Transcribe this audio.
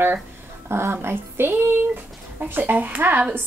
I think, actually I have.